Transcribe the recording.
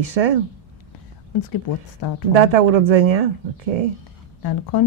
Und das Geburtsdatum. Data urodzenia, ok. Dann